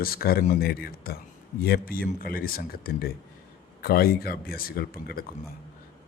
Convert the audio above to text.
പുരസ്കാരങ്ങൾ നേടിയെടുത്ത APM കളരി സംഘത്തിന്റെ കായികാഭ്യാസികൾ പങ്കെടുക്കുന്ന.